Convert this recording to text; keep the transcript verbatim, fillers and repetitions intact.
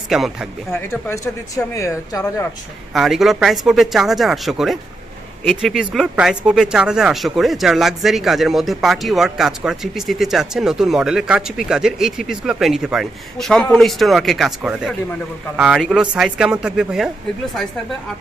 কেমন থাকবে? হ্যাঁ, এটা প্রাইসটা দিচ্ছি আমি চার হাজার আটশো। আর এগুলোর প্রাইস পড়বে চার হাজার আটশো করে। এই থ্রি পিসগুলোর প্রাইস পড়বে চার হাজার আটশো করে। যারা লাক্সারি কাজের মধ্যে পার্টি ওয়ার্ক কাজ করা থ্রি পিস নিতে চাচ্ছেন, নতুন মডেলের কারচুপি কাজের এই থ্রি পিসগুলো আপনি নিতে পারেন। সম্পূর্ণ স্টোন ওয়ার্কের কাজ করা দেখেন। Demandable colour. আর এগুলোর সাইজ কেমন থাকবে ভাইয়া? এগুলো সাইজ থাকবে।